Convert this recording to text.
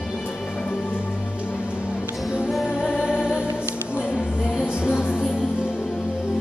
When there's nothing.